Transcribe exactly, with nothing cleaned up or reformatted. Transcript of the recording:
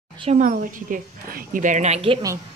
Show Mama what you do. You better not get me.